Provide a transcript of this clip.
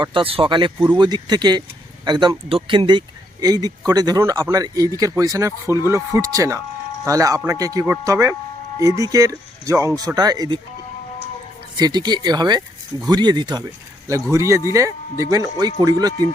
অর্থাৎ সকালে পূর্ব দিক থেকে একদম দক্ষিণ দিক, এই দিক করে ধরুন আপনার এই দিকের পজিশনে ফুলগুলো ফুটছে না, তাহলে আপনাকে কি করতে হবে, এদিকের যে অংশটা এদিক সেটিকে এভাবে ঘুরিয়ে দিতে হবে। তাহলে ঘুরিয়ে দিলে দেখবেন ওই কড়িগুলো 3।